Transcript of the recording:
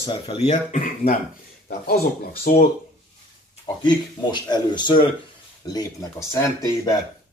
Fel ilyet? Nem. Tehát azoknak szól, akik most először lépnek a szentélybe.